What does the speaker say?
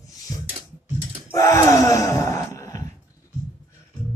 Ah!